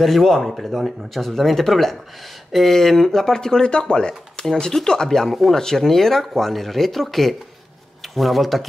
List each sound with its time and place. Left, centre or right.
0.0 s speech: centre
4.4 s a sound: left
4.7 s speech: centre
5.3 s speech: centre